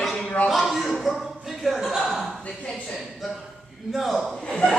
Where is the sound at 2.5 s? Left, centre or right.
Centre.